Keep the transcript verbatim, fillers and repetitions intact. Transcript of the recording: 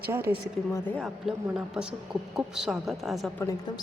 च्या रेसिपीमध्ये आपलं मनापासून खूप खूप स्वागत. आज आपण एकदम.